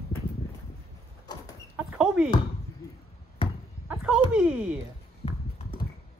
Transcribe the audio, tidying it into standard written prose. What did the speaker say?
That's Kobe. That's Kobe.